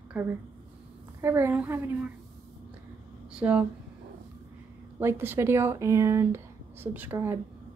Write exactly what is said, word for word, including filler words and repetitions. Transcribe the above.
Carver. Carver, I don't have any more. So, like this video and subscribe.